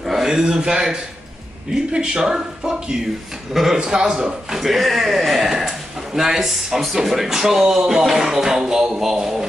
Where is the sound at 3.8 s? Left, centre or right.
Centre.